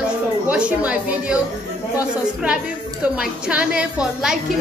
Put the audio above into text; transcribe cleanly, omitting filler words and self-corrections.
For watching my video, for subscribing to my channel, for liking.